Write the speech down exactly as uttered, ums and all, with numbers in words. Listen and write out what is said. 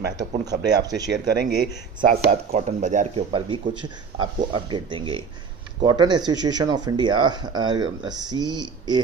महत्वपूर्ण खबरें आपसे शेयर करेंगे, साथ साथ कॉटन बाजार के ऊपर भी कुछ आपको अपडेट देंगे। Cotton association of India C.